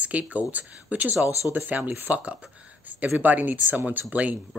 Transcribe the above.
Scapegoat, which is also the family fuck up. Everybody needs someone to blame.